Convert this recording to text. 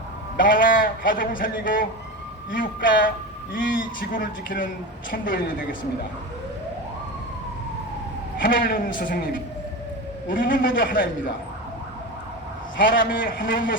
나와 가족을 살리고 이웃과 이 지구를 지키는 천도인이 되겠습니다. 하늘님 스승님, 우리는 모두 하나입니다. 사람이 하늘.